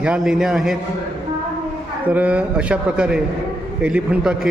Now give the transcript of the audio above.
ह्या लेण्या आहेत. तर अशा प्रकारे एलिफंटा.